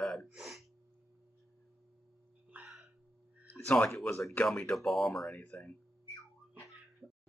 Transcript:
Bad. It's not like it was a gummy da bomb or anything.